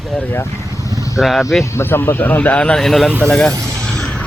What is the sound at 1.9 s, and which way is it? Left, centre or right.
Speech, left.